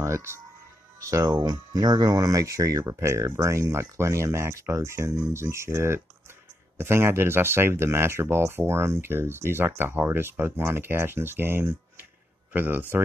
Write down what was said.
Nuts. So, you're going to want to make sure you're prepared. Bring, like, plenty of max potions and shit. The thing I did is I saved the Master Ball for him, because he's, like, the hardest Pokemon to catch in this game. For the three